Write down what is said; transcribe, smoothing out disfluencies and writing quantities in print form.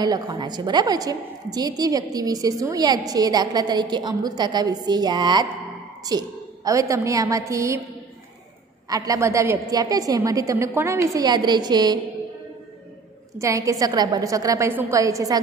લખવાના છે, બરાબર છે? જે તે વ્યક્તિ વિશે શું યાદ છે? દાખલા તરીકે અમૃત કાકા વિશે યાદ છે. હવે તમને આમાંથી આટલા બધા વ્યક્તિ આપ્યા છે, એમાંથી તમને કોના વિશે યાદ રહે છે? જાણે કે સકરાભાઈ. તો સકરાભાઈ શું કહે છે?